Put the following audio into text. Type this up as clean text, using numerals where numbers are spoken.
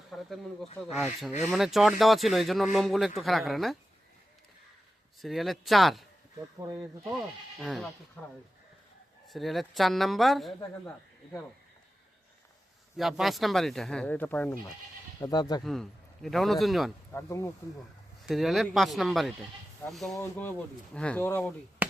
3.5 মণ গোস্ত হবে। আচ্ছা, এর মানে চট দেওয়া ছিল, এই জন্য লোমগুলো একটু খাড়া খাড়া না? সিরিয়ালের 4। চট পড়ে গেছে তো। হ্যাঁ। একটু খারাপ হয়ে গেছে। সিরিয়ালের 4 নাম্বার। এই দেখেন দাঁত, এটারও। ইয়া, 5 নাম্বার এটা, হ্যাঁ। এটা 5 নাম্বার। দাঁত দেখেন। এটাও নতুন জন। একদম নতুন জন। সিরিয়ালের 5 নাম্বার এটা। একদম ওরকমই বডি। হ্যাঁ। চওড়া বডি।